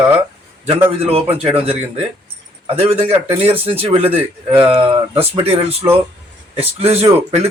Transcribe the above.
జెండా వీధిలో ఓపెన్ చేయడం జరిగింది. అదేవిధంగా 10 ఇయర్స్ నుంచి వీళ్ళది డ్రెస్ మెటీరియల్స్లో ఎక్స్క్లూజివ్ పెళ్లి.